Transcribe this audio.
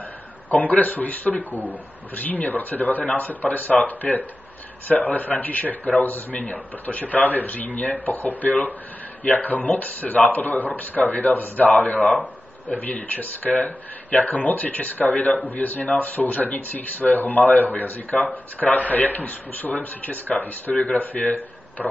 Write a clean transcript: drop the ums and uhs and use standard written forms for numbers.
Kongresu historiků v Římě v roce 1955 se ale František Kraus změnil, protože právě v Římě pochopil, jak moc se západoevropská věda vzdálila vědě české, jak moc je česká věda uvězněna v souřadnicích svého malého jazyka, zkrátka jakým způsobem se česká historiografie